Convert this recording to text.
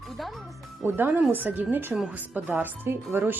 У даному садівничому господарстві вирощують.